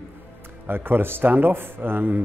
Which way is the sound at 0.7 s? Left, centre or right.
Right.